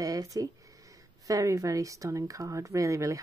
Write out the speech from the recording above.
30. Very, very stunning card. Really, really